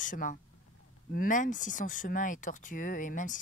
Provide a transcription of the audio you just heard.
Chemin. Même si son chemin est tortueux et même si